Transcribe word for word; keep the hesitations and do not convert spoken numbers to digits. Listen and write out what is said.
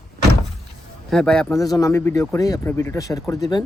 হ্যাঁ ভাই, আপনাদের জন্য আমি ভিডিও করি, আপনার ভিডিওটা শেয়ার করে দিবেন।